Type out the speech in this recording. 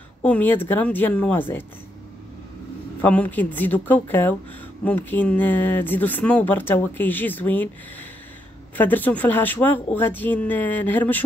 و100 غرام ديال ال noisettes. فممكن تزيدوا كاوكاو، ممكن تزيدوا صنوبر تا هو كيجي زوين. فدرتهم في ال hachoir وغادي نهرمشهم.